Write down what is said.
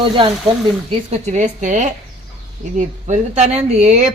రోజా అనుకొని దీన్ని తీసుకొచ్చి వేస్తే ఇది పెరుగుతానే ఉంది. ఏ.